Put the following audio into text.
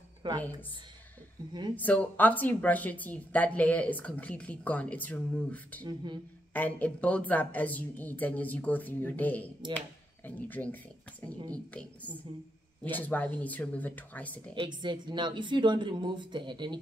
Plaque. Yes. So after you brush your teeth, that layer is completely gone. It's removed. And it builds up as you eat and as you go through your day. And you drink things and you eat things. Which is why we need to remove it twice a day. Exactly. Now, if you don't remove that and it